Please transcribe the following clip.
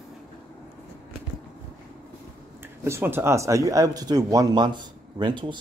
I just want to ask, are you able to do 1 month rentals?